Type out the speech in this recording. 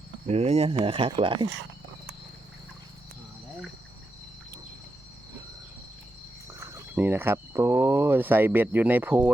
เออเนี่ยหาคักหลาย นี่นะครับ โอ้ใส่เบ็ดอยู่ในโพ